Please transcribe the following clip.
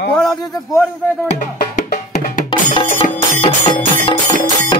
गोड़ गोड़।